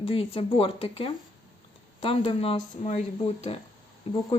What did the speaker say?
Дивіться, бортики, там, де в нас мають бути бокові.